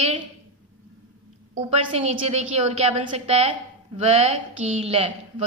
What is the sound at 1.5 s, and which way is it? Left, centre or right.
A woman's voice, centre.